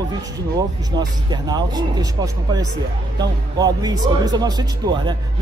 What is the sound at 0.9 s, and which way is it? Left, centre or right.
Speech, centre.